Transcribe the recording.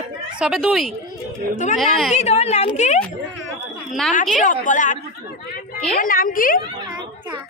সবে দুই। তোমার নাম কি? তোমার নাম কি? নাম কি? কি? তোমার নাম কি?